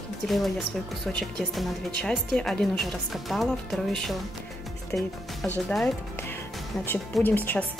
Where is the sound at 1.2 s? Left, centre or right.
Centre.